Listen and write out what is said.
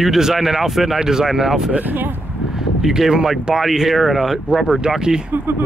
You designed an outfit and I designed an outfit. Yeah. You gave him like body hair and a rubber ducky.